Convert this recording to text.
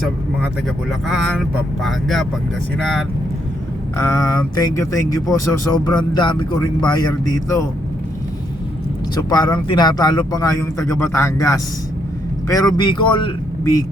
Sa mga taga Bulacan, Pampanga, Pangasinan. Thank you, thank you po. So sobrang dami ko ring buyer dito. So parang tinatalo pa nga yung taga Batangas. Pero Bicol,